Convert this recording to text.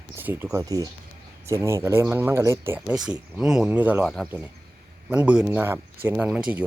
สิอยู่กับที่ เส้นนี้ก็เลยมันก็เลยแตกเลยฉีกมันหมุนอยู่ตลอดครับตัวนี้ มันบืนนะครับเส้นนั้นมันสิหยุด